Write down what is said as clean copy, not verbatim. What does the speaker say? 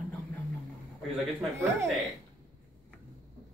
He's like, it's my birthday.